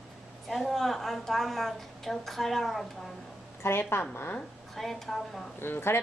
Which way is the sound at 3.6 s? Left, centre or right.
Left.